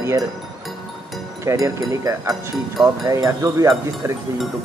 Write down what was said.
Career के लिए एक अच्छी जॉब है, या जो भी आप जिस तरह से यूट्यूब।